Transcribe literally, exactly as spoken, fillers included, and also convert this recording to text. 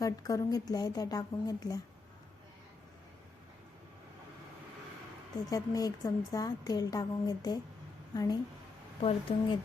Cut करून घेतल्या आहे, त्या टाकून घेतल्या. त्याच्यात मी एक चमचा तेल टाकून घेते आणि परतून घेते.